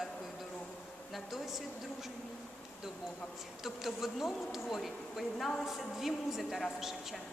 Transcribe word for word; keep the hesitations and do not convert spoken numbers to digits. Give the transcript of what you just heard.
Дорогу на той світ, друже мій, до Бога. Тобто в одному творі поєдналися дві музи Тараса Шевченка.